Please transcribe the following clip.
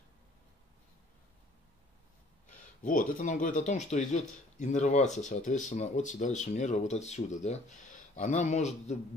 Вот, это нам говорит о том, что идет иннервация, соответственно, от седалищного нерва вот отсюда, да. Она может